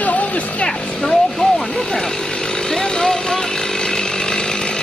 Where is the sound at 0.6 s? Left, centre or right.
Centre.